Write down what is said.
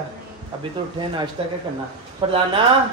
अभी तो उठे हैं, नाश्ता क्या करना। फरजाना।